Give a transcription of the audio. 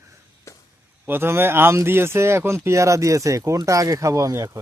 প্রথমে আম দিয়েছে, এখন পেয়ারা দিয়েছে, কোনটা আগে খাবো আমি এখন?